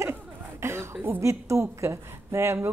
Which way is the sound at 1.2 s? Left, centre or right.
Right.